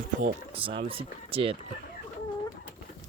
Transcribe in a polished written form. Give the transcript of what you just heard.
6 37.